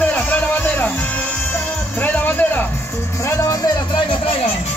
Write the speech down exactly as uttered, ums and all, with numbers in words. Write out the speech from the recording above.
Trae la bandera, trae la bandera, trae la bandera, traiga, traiga.